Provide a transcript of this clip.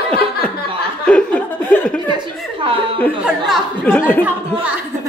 们吧，应该是他们很 rough，差不多啦。